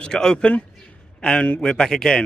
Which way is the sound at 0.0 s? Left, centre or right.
Centre.